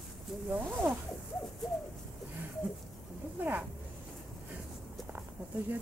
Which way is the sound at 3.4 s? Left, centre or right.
Right.